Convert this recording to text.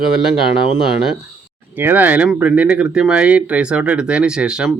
അതെല്ലാം കാണാവുന്നതാണ്. ഏതായാലും പ്രിൻറ്റിന്റെ കൃത്യമായി ട്രേസ് ഔട്ട് എടുത്തതിന് ശേഷം.